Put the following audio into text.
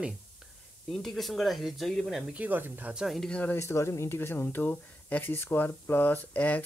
नि। इन्टिग्रेसन गर्दाखेरि जहिले पनि हामी के गर्थ्यौँ थाहा छ? इन्टिग्रेसन गर्दा यस्तो गर्थ्यौँ, इन्टिग्रेसन हुन्थ्यो x square plus x.